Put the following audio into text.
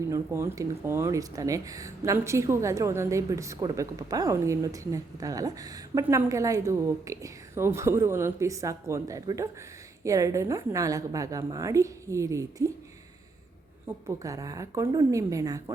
ನೋಡ್ಕೊಂಡು ತಿನ್ಕೊಂಡಿರ್ತಾನೆ. ನಮ್ಮ ಚೀಕುಗಾದರೆ ಒಂದೊಂದೇ ಬಿಡಿಸ್ಕೊಡ್ಬೇಕು ಪಾಪ, ಅವ್ನಿಗಿನ್ನೂ ತಿನ್ನೋಕ್ಕೆ ಗೊತ್ತಾಗಲ್ಲ. ಬಟ್ ನಮಗೆಲ್ಲ ಇದು ಓಕೆ. ಒಬ್ಬೊಬ್ಬರು ಒಂದೊಂದು ಪೀಸ್ ಸಾಕು ಅಂತ ಹೇಳ್ಬಿಟ್ಟು ಎರಡನ್ನ ನಾಲ್ಕು ಭಾಗ ಮಾಡಿ ಈ ರೀತಿ ಉಪ್ಪು ಖಾರ ಹಾಕ್ಕೊಂಡು ನಿಂಬೆಹಣ್ಣು ಹಾಕ್ಕೊಂಡು.